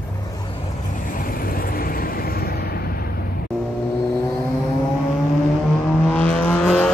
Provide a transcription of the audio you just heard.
(no speech)